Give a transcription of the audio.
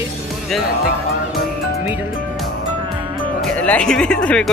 Just like middle. Okay, like this.